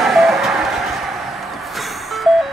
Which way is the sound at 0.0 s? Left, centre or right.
Centre.